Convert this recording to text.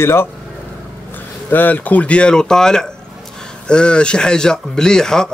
ال col ديالو طالع، شي حاجة مليحة.